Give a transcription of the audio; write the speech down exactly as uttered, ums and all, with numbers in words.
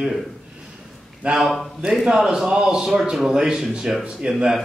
Now, they taught us all sorts of relationships in that.